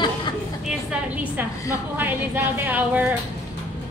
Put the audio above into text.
Is Lisa Macuja Elizalde, our